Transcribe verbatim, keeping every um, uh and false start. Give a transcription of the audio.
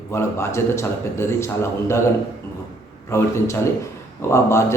వాళ్ళ బాధ్యత చాలా పెద్దది, చాలా హుందాగా ప్రవర్తించాలి. ఆ బాధ్యత.